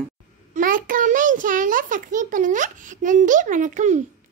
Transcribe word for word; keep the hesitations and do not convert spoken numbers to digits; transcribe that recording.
மறக்காம என் சேனலை சப்ஸ்கிரைப் பண்ணுங்க. நன்றி, வணக்கம்.